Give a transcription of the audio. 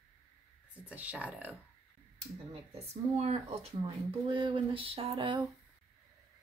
because it's a shadow. I'm gonna make this more ultramarine blue in the shadow.